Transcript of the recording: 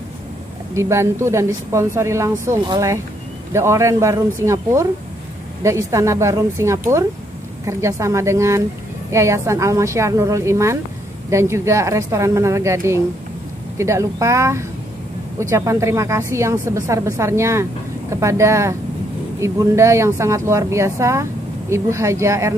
Dibantu dan disponsori langsung oleh The Orange Ballroom Singapura, The Istana Ballroom Singapura, kerjasama dengan Yayasan Al-Masyar Nurul Iman dan juga Restoran Menara Gading. Tidak lupa ucapan terima kasih yang sebesar-besarnya kepada Ibunda yang sangat luar biasa, Ibu Haja Erna.